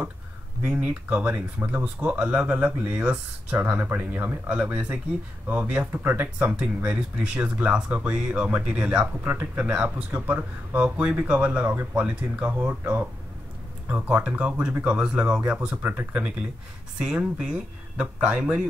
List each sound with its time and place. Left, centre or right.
0.7 s speech: centre
4.5 s speech: centre
9.0 s speech: right
12.5 s speech: right; by 18.7 s centre